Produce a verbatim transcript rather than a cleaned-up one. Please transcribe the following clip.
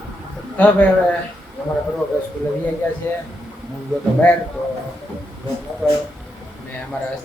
તો ભાઈ, હવે અમારા પર્વભાઈ સ્કૂલે વી ગયા છે. હું ગયો તો બહાર, તો બ્લોગ નહોતો આવ્યો. અને અમારા.